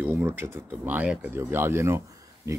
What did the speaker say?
Umro 4. maja kad je objavljeno.